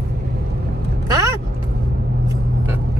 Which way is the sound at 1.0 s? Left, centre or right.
Centre.